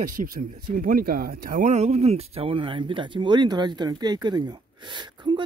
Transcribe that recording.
쉽습니다. 지금 보니까 자원은 없는 자원은 아닙니다. 지금 어린 도라지들은 꽤 있거든요. 큰 것.